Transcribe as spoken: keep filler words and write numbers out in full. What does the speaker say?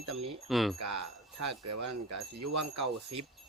ตำหนี้ อืม กะถ้าเกิดว่ามันกะสิอยู่ว่างเก้าสิบ